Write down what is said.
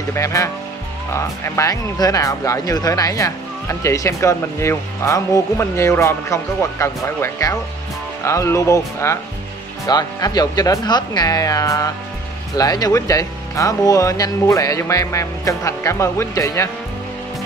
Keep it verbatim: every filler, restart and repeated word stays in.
Giùm em ha. Đó, em bán như thế nào em gửi như thế nấy nha. Anh chị xem kênh mình nhiều, đó, mua của mình nhiều rồi mình không có cần phải quảng cáo. Đó, lu bu. Đó. Rồi áp dụng cho đến hết ngày à, lễ nha quý anh chị. Đó, mua nhanh mua lẹ giùm em, em chân thành cảm ơn quý anh chị nha.